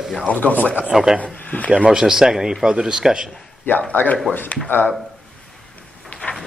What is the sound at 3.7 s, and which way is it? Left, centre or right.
Speech, left.